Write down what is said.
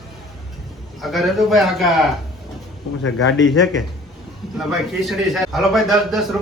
આગળ રહેજો ભાઈ, આગળ. શું છે, ગાડી છે કે? એટલે ભાઈ ખીચડી છે. હાલો ભાઈ, 10 10.